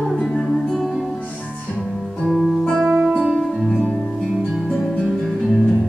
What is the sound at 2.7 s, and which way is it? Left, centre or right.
Music, centre.